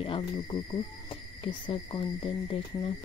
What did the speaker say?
आप लोगों को कैसा कंटेंट देखना।